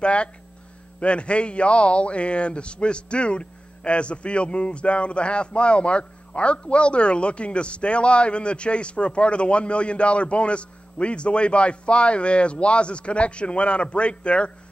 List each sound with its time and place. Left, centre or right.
0.0 s a man's voice: left